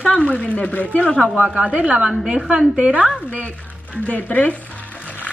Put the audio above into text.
Están muy bien de precio los aguacates, la bandeja entera de 3.